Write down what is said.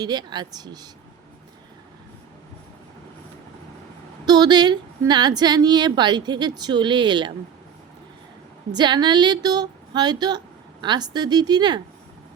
আছিস। তোদের না জানিয়ে বাড়ি থেকে চলে এলাম। জানালে তো হয়তো আসতে দিতি না।